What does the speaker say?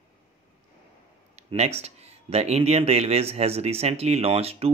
Next, the Indian Railways has recently launched two